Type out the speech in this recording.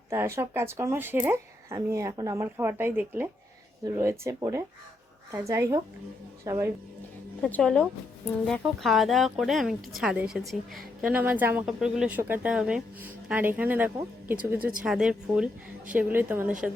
তা সব কাজকর্ম সেরে আমি এখন আমার খাবারটাই দেখলে রয়েছে পড়ে। তা যাই হোক সবাই, তা চলো দেখো খাওয়া দাওয়া করে আমি একটু ছাদে এসেছি, কেন আমার জামা কাপড়গুলো শুকাতে হবে। আর এখানে দেখো কিছু কিছু ছাদের ফুল, সেগুলোই তোমাদের সাথে।